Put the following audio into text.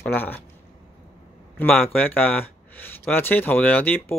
好啦嚇。咁啊，佢架車頭就有啲玻。